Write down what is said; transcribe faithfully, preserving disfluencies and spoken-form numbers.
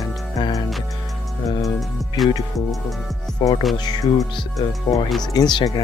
And uh, beautiful photo shoots uh, for his Instagram.